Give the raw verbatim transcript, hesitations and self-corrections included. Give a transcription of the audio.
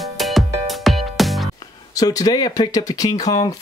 So today I picked up the King Kong.